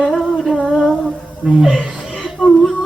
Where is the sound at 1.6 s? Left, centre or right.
Centre.